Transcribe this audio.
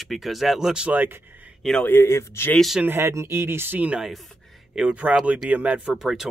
Because that looks like, you know, if Jason had an EDC knife, it would probably be a Medford Praetorian.